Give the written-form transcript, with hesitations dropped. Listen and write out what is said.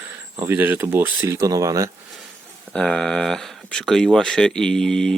O, widać, że to było silikonowane. Przykleiła się i